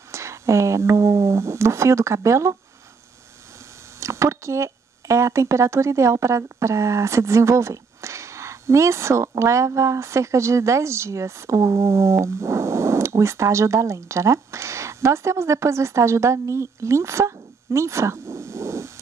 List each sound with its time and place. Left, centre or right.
0.1 s speech: right
4.0 s speech: right